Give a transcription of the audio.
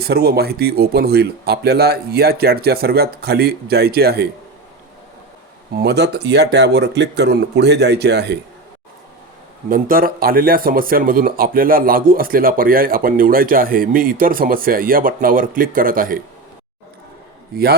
सर्व माहिती ओपन होईल. आपल्याला या चॅटच्या सर्वात खाली जायचे आहे. मदत या टॅबवर क्लिक करून पुढे जायचे आहे. नंतर आलेल्या समस्यांमधून आपल्याला लागू असलेला पर्याय आपण निवडायचा आहे. मी इतर समस्या या बटनावर क्लिक करत आहे. या.